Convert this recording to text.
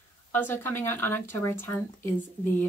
Also coming out on October 10th is the